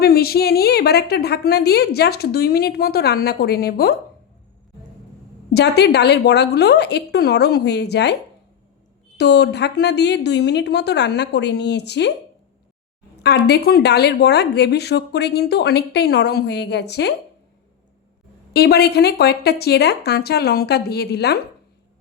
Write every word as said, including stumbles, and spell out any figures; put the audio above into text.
মিশিয়ে নিয়ে এবার একটা ঢাকনা দিয়ে জাস্ট দুই মিনিট মতো রান্না করে নেব, যাতে ডালের বড়াগুলো একটু নরম হয়ে যায়। তো ঢাকনা দিয়ে দুই মিনিট মতো রান্না করে নিয়েছি। আর দেখুন, ডালের বড়া গ্রেভি সোক করে কিন্তু অনেকটাই নরম হয়ে গেছে। এবার এখানে কয়েকটা চেরা কাঁচা লঙ্কা দিয়ে দিলাম।